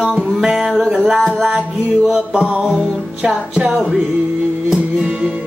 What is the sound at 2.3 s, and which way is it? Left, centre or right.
Music, right.